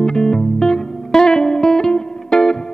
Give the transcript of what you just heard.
(no speech)